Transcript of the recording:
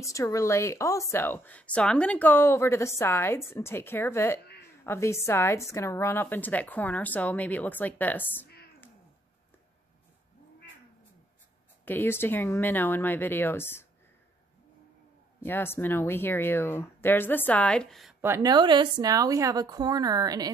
To relate also. So I'm going to go over to the sides and take care of it, of these sides. It's going to run up into that corner, so maybe it looks like this. Get used to hearing Minnow in my videos. Yes, Minnow, we hear you. There's the side, but notice now we have a corner, an